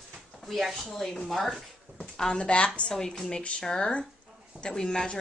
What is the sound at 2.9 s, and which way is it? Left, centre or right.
A woman's voice, centre.